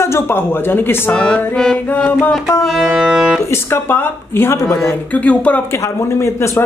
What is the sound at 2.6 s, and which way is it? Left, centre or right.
Music, centre.